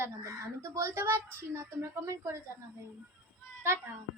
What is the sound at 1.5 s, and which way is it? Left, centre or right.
Speech, right.